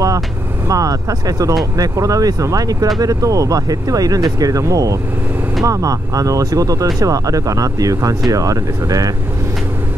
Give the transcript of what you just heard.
は、まあ確かにそのね、コロナウイルスの前に比べると、まあ減ってはいるんですけれども、まあまあ、仕事としてはあるかなっていう感じではあるんですよね。